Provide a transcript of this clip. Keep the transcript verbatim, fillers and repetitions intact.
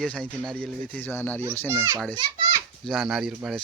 અહીંથી નારિયેલ વેચી. જો આ નારિયેલ છે ને પાડે છે, જો આ નારિયેલ પાડે છે.